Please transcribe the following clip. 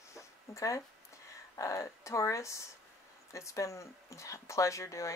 Okay? Taurus, it's been a pleasure doing.